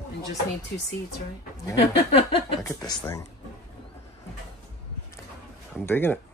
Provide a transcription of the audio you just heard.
And just need 2 seats, right? Yeah. Look at this thing. I'm digging it.